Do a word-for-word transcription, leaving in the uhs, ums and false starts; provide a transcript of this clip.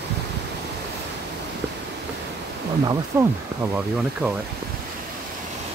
Or a marathon, or whatever you want to call it.